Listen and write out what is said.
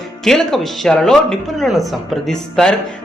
కీలక విషయాలలో నిపుణులను సంప్రదిస్తారు.